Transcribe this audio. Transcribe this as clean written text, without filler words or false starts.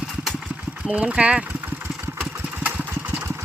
มุงมันคา